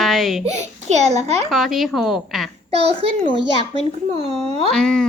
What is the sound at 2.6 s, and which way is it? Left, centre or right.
Speech, right.